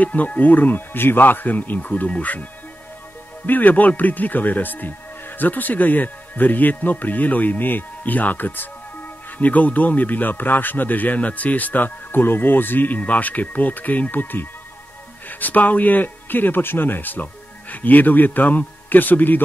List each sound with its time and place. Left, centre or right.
0.0 s a man's voice: left
3.4 s a man's voice: left